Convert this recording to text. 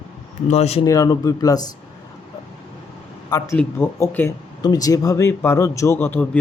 999 plus 8 লিখবো। ওকে, তুমি যেভাবেই পারো যোগ অথবা।